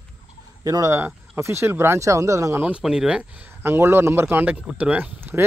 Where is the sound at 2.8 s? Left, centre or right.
Centre.